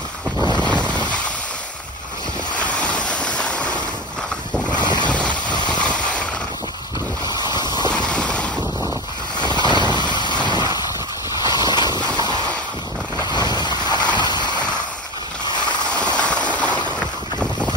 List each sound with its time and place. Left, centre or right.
0.6 s boat: centre
2.5 s boat: centre
5.0 s vehicle: centre
7.2 s a sound: left
7.9 s a sound: centre
9.5 s vehicle: left
11.4 s a sound: left
13.2 s vehicle: left
14.1 s boat: left
15.8 s boat: centre